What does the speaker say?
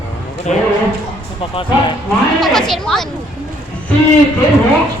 โอ้ ปลาค่อสีอะไร หมายเลข ปลาค่อสีน้ำเงิน 476